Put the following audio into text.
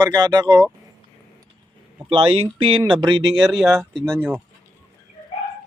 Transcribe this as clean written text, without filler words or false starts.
Barkada ko. Na flying pin, na breeding area. Tingnan nyo.